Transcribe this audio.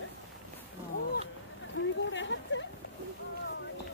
돌고래 하트?